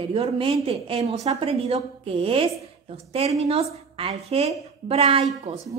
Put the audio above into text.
Anteriormente hemos aprendido qué es los términos algebraicos.